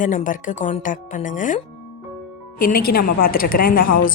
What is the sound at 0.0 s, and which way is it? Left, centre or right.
Speech, left.